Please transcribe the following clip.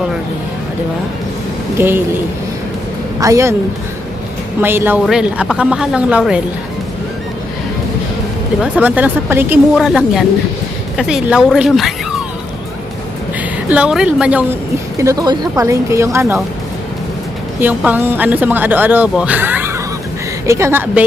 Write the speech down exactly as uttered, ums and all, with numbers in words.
O, di ba? Gaily. Ayun. May laurel. Apakamahal ang laurel. Di ba? Samantalang sa palengke, mura lang yan. Kasi laurel man yung laurel man yung tinutukoy sa palengke, yung ano, yung pang ano sa mga ado-adobo. Ika nga,.